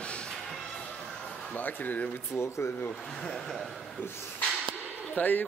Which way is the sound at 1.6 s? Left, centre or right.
Left.